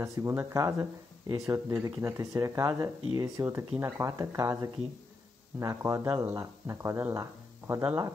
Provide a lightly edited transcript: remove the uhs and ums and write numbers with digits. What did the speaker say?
Na segunda casa, esse outro dedo aqui na terceira casa e esse outro aqui na quarta casa aqui, na corda Lá, na corda Lá. Corda Lá,